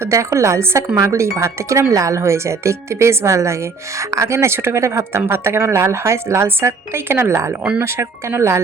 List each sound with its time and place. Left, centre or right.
0.0 s a woman's voice: right